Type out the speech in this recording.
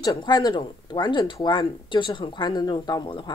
整块那种完整图案就是很宽的那种倒模的话。